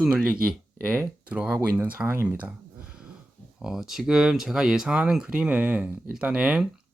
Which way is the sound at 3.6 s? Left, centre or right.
Centre.